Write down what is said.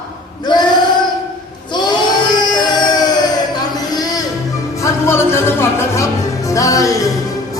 1 0ตอนนี้ ท่านผู้ว่าราชการจังหวัดนะครับ ได้